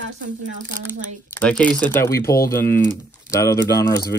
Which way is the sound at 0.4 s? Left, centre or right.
Right.